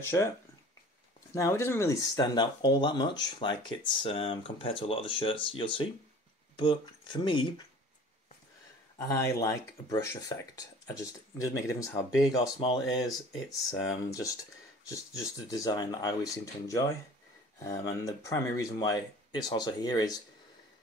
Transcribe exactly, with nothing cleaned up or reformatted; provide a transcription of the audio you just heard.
Shirt. Now, it doesn't really stand out all that much, like it's um, compared to a lot of the shirts you'll see. But for me, I like a brush effect. I just, it doesn't make a difference how big or small it is. It's um, just, just, just a design that I always seem to enjoy. Um, and the primary reason why it's also here is